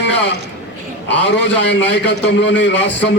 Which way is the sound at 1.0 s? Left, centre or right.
Left.